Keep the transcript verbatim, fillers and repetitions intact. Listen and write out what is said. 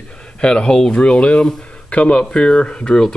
Had a hole drilled in them. Come up here, drilled